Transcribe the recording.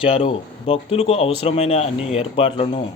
భక్తులకు అవసరమైన అన్ని ఏర్పాట్లను.